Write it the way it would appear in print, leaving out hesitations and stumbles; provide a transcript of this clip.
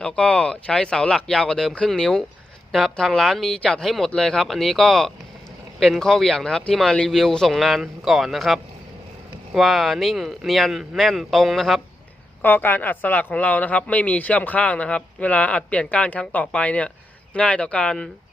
แล้วก็ใช้เสาหลักยาวกว่าเดิมครึ่งนิ้วนะครับ ทางร้านมีจัดให้หมดเลยครับ อันนี้ก็ เป็นข้อเหวี่ยงนะครับ ที่มารีวิวส่งงานก่อนนะครับ ว่านิ่งเนียนแน่นตรงนะครับ ก็การอัดสลักของเรานะครับ ไม่มีเชื่อมข้างนะครับ เวลาอัดเปลี่ยนก้านครั้งต่อไปเนี่ย ง่ายต่อการ